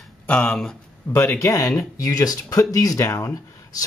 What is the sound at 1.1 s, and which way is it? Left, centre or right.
Speech, left.